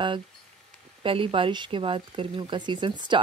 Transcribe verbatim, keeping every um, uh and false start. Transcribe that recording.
पहली बारिश के बाद गर्मियों का सीज़न स्टार्ट।